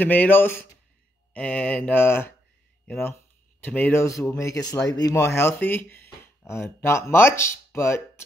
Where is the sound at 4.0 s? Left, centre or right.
Left.